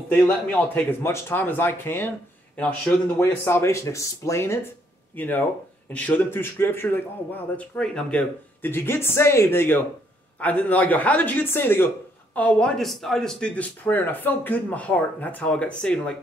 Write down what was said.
If they let me, I'll take as much time as I can, and I'll show them the way of salvation, explain it, you know, and show them through Scripture. Like, oh, wow, that's great. And I'm go, did you get saved? And they go, I didn't. I go, how did you get saved? They go, oh, well, I just did this prayer, and I felt good in my heart, and that's how I got saved. I'm like,